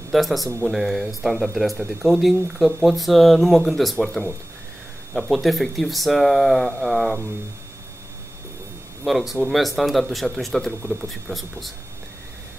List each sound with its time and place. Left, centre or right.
0.1 s speech: centre
9.0 s speech: centre